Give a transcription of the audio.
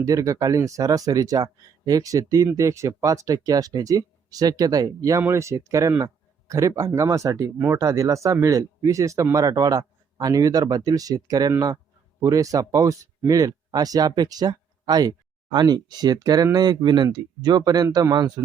दीर्घकालीन सरासरीच्या 103 ते 105% असण्याची शक्यता आहे. यामुळे शेतकऱ्यांना खरीप हंगामासाठी मोठा दिलासा मिळेल. विशेषतः मराठवाडा आणि विदर्भातील शेतकऱ्यांना पुरेसा पाऊस मिळेल अशी अपेक्षा आहे. आणि शेतकऱ्यांना एक विनंती, जोपर्यंत मान्सून.